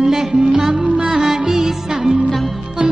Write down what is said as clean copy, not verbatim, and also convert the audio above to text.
Mama disandang.